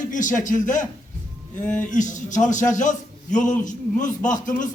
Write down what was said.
Bir şekilde çalışacağız. Yolumuz, bahtımız.